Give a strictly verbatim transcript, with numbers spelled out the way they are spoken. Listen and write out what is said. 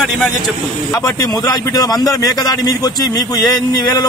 Demand చేసి చెప్తున్నాం. కాబట్టి ముదిరాజ్ బిడ్డలు అందరం ఏకదాటి మీదకి వచ్చి మీకు ఎన్ని వేలలో.